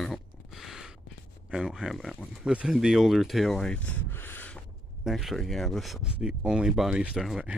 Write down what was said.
I don't have that one. This had the older taillights. Actually, yeah, this is the only body style that